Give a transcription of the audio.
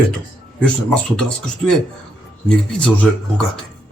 To. Wiesz, masło teraz kosztuje. Niech widzą, że bogaty.